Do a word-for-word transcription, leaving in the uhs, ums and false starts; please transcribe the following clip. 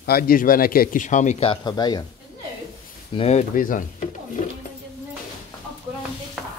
Adj is be neki egy kis hamikát, ha bejön. Ez nő. Nőtt bizony. Mondom én, hogy ez nő. Akkora, mint egy.